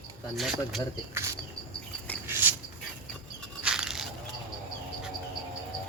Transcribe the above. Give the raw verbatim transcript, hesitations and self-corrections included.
कन्याचं घर ते.